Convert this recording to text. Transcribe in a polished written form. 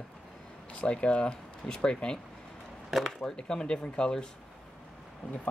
It's like your spray paint. Those work. They come in different colors. You can find.